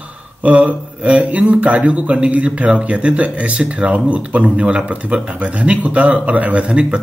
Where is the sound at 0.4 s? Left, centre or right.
Right.